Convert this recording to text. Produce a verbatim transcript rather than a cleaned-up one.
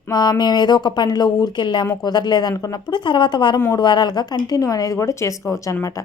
మేము ఏదో ఒక పనిలో ఊరికి వెళ్ళాము, కుదరలేదు అనుకున్నప్పుడు తర్వాత వారం మూడు వారాలుగా కంటిన్యూ అనేది కూడా చేసుకోవచ్చు అనమాట.